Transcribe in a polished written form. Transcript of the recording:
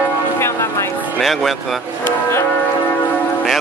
Não quer andar mais. Nem aguento, né? Hã? Nem